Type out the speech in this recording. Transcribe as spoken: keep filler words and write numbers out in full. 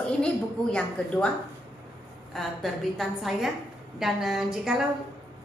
Ini buku yang kedua uh, terbitan saya dan uh, jikalau.